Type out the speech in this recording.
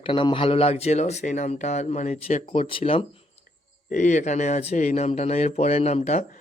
একটা নাম ভালো লাগছিল, সেই নামটা মানে চেক করছিলাম। এই এখানে আছে এই নামটা না, এর পরের নামটা।